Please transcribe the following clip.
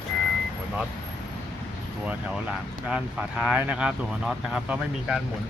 หัวน็อต ตัวแถวหลังด้านฝาท้ายนะครับ ตัวหัวน็อตนะครับ ก็ไม่มีการหมุน